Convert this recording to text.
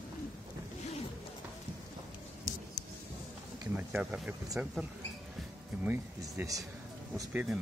Кинотеатр «Эпицентр». И мы здесь. Успели.